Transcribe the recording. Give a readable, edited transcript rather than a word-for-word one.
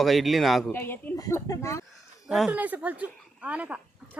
ఒక ఇడ్లీ నాకు.